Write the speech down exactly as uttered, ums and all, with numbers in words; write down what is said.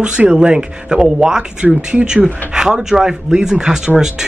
You'll see a link that will walk you through and teach you how to drive leads and customers to